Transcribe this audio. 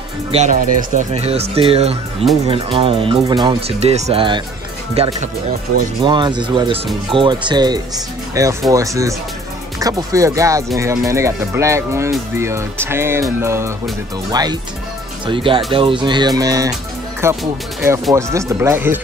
Got all that stuff in here still. Moving on to this side. Got a couple Air Force Ones as well as some Gore-Tex Air Forces. A couple Fear Guys in here, man. They got the black ones, the tan, and the, what is it, the white. So you got those in here, man. Couple Air Forces. This is the Black History.